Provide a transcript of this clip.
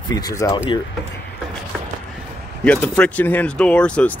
Features out here. You got the friction hinge door, so it